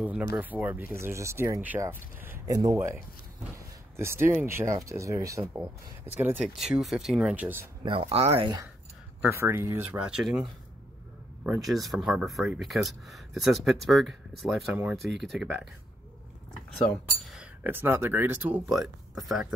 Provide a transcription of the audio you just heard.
Move number 4, because there's a steering shaft in the way. The steering shaft is very simple. It's going to take two 15 wrenches. Now, I prefer to use ratcheting wrenches from Harbor Freight because if it says Pittsburgh, it's lifetime warranty, you can take it back. So it's not the greatest tool, but the fact that